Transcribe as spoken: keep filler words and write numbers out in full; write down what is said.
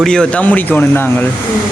Video தான் முடிக்கணும் நாங்கள்.